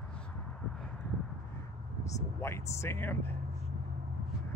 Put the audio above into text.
It's white sand.